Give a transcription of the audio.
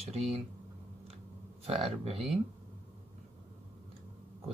20 في 40.